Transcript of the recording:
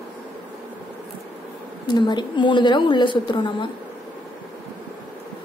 இந்த மாதிரி 3 தடவை உள்ளே சுற்றுறோம் நம்ம.